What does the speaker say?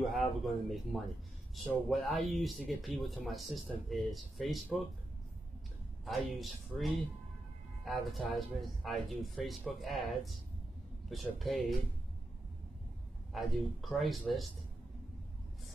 How we're going to make money. So what I use to get people to my system is Facebook. I use free advertisement. I do Facebook ads, which are paid. I do Craigslist.